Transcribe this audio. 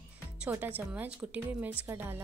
छोटा चम्मच कुटी हुई मिर्च का डाला।